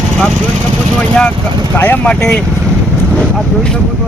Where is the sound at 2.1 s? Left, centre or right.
Centre.